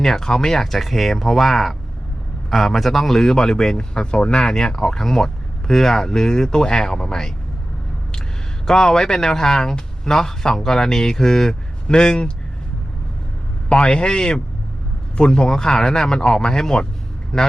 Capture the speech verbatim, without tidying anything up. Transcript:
เนี่ยเขาไม่อยากจะเคลมเพราะว่า เออมันจะต้องรื้อบริเวณคอนโซลหน้าเนี้ยออกทั้งหมด เพื่อรื้อตู้แอร์ออกมาใหม่ ก็ไว้เป็นแนวทางเนาะสองกรณีคือหนึ่ง ปล่อยให้ ฝุ่นผงขาวๆนั้นนะมันออกมาให้หมด แล้ว